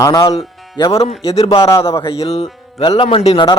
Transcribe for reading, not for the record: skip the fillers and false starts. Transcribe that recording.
ஆனால் எவரும் எதிர்பாராத வகையில் வெல்லமண்டி.